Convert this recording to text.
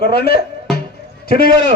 రండి చిన్ని గారు.